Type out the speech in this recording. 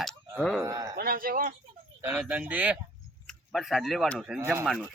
હા. તને તંદી. પ્રસાદ લેવાનો છે ને જમવાનું છે.